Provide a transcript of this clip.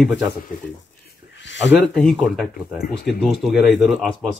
बचा सकते कोई। अगर कहीं कांटेक्ट होता है, उसके दोस्त वगैरह इधर आसपास।